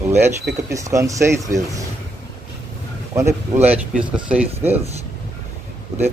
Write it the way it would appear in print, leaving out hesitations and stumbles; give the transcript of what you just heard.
O LED fica piscando 6 vezes. Quando o LED pisca 6 vezes, o